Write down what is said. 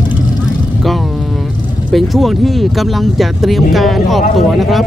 ก็ เป็นช่วงที่กำลังจะเตรียมการออกตั๋วนะครับ